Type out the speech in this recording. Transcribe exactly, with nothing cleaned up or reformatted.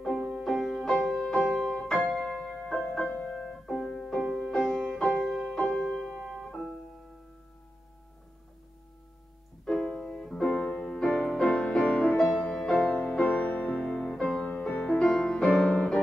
(no speech)